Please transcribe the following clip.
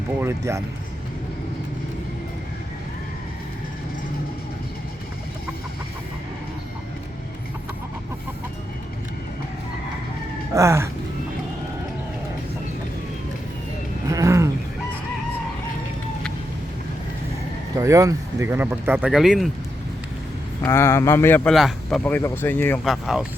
Po ulit yan. Ah. So yun, hindi ko na pagtatagalin. Mamaya pala, papakita ko sa inyo yung cock house.